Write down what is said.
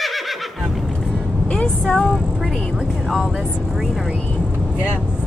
It is so pretty. Look at all this greenery. Yes.